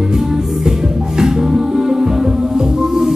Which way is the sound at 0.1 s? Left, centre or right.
Centre.